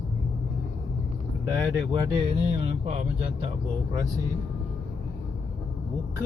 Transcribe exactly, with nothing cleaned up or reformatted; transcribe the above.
Kedai adik-beradik ni nampak macam tak beroperasi. Buka.